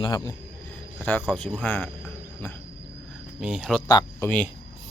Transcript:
นะครับนี่ กระทะขอบ15นะ มีรถตักก็มี